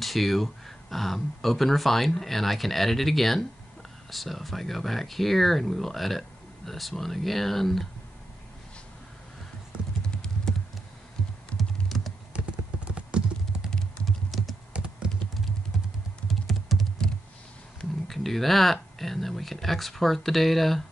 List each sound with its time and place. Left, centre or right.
0.0 s speech: centre
10.0 s clip-clop: centre
11.5 s typing: centre
12.4 s clip-clop: right
14.0 s typing: centre
14.7 s computer keyboard: right
16.3 s typing: centre
18.0 s speech: centre